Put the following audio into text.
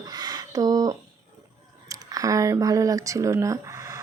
তো আর ভালো লাগছিল না।